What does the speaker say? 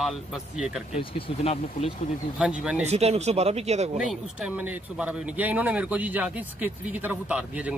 बस ये करके। तो इसकी सूचना आपने पुलिस को दी थी? हाँ जी, मैंने उसी टाइम 112 भी किया था? नहीं, उस टाइम मैंने 112 पे नहीं किया। इन्होंने मेरे को जी जाके स्केचरी की तरफ उतार दिया।